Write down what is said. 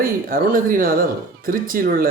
அருணகிரிநாதர் திருச்சியில் உள்ள